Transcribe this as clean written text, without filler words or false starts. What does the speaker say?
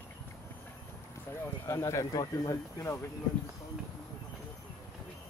Das ist halt auch eine Standardantwort, die man genau, richtig. Bekommt.